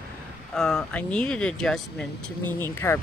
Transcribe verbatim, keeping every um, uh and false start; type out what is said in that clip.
Uh, I needed adjustment, meaning